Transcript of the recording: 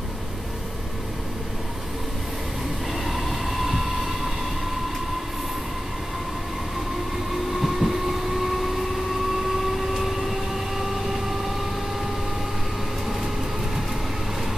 (no speech)